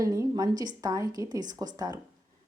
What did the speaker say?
మంచి స్థాయికి తీసుకొస్తారు.